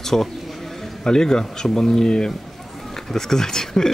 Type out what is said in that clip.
Лицо Олега, чтобы он не, как это сказать,